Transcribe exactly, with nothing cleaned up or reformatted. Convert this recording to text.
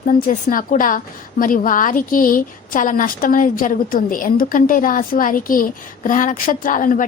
చేసినా కూడా మరి వారికి చాలా నష్టం అనేది జరుగుతుంది. ఎందుకంటే రాశి వారికి గ్రహ నక్షత్రాలను బట్టి.